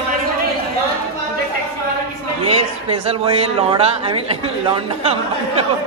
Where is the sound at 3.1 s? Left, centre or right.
Centre.